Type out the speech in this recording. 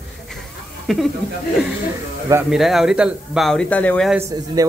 Va, mira, ahorita le voy a